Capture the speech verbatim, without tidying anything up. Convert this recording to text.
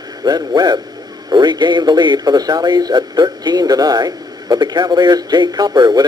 Then Webb regained the lead for the Sallies at thirteen to nine, but the Cavaliers' Jay Copper would